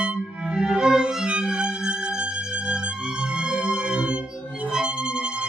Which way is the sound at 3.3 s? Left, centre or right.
Right.